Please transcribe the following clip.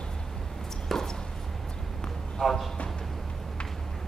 Out.